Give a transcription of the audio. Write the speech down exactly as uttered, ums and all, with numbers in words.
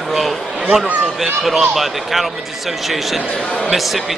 Monroe. Wonderful event put on by the Cattlemen's Association, Mississippi.